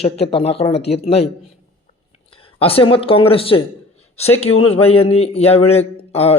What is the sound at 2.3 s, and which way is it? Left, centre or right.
Speech, left.